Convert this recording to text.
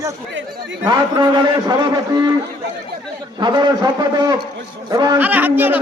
7 নং সভাপতি, সাধারণ সম্পাদক এবং।